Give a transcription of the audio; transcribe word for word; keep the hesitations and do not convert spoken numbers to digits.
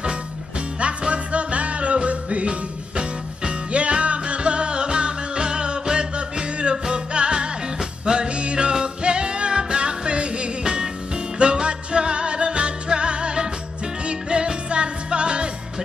That's what's the matter with me. Yeah, I'm in love, I'm in love with a beautiful guy, but he don't care about me. Though I tried and I tried to keep him satisfied, but